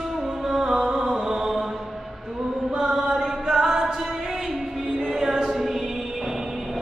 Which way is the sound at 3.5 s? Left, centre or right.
Centre.